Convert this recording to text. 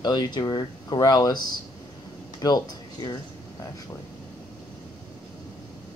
Other YouTuber, Corrales, built here, actually.